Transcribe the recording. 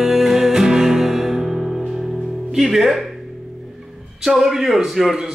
Gibi çalabiliyoruz gördüğünüz.